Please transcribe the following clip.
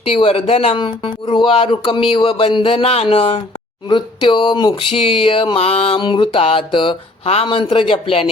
पुष्टिवर्धनम उर्वारुकमिव बंधनान मृत्यो मुक्षीय मामृतात हा मंत्र जपल्याने.